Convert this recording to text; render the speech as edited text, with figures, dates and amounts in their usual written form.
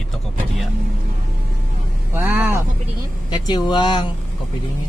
Tokopedia. Wow. Kopi dingin. Kasih uang, kopi dingin.